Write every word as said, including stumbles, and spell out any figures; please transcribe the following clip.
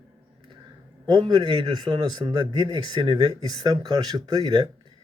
on bir Eylül sonrasında din ekseni ve İslam karşıtlığı ile.